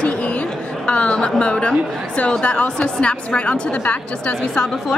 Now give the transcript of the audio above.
LTE modem, so that also snaps right onto the back just as we saw before.